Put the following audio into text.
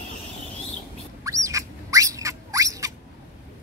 (no speech)